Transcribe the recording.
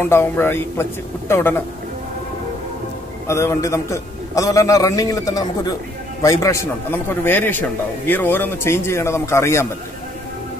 ഉണ്ടാകുമ്പോഴാണ് ഈ ക്ലച്ച് വിട്ട ഉടനെ അത് വണ്ടി നമുക്ക്, അതുപോലെ തന്നെ റണ്ണിങ്ങിൽ തന്നെ നമുക്കൊരു വൈബ്രേഷൻ ഉണ്ട്, നമുക്കൊരു വേരിയേഷൻ ഉണ്ടാവും. ഗിയർ ഓരോന്ന് ചേഞ്ച് ചെയ്യണത് നമുക്കറിയാൻ പറ്റും.